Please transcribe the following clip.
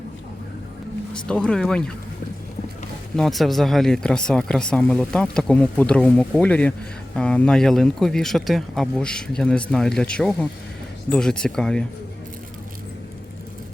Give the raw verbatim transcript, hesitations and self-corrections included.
сто гривень. Ну, а це взагалі краса, краса милота в такому пудровому кольорі. На ялинку вішати, або ж я не знаю для чого. Дуже цікаві.